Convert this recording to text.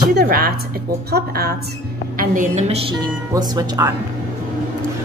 To the right, it will pop out and then the machine will switch on.